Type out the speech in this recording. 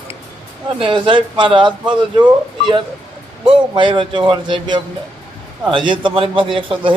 અને સાહેબ, મારા હાથમાં તો જુઓ યાર, બહુ માર્યો ચૌહાણ સાહેબે અમને. હજી તમારી પાસે 110.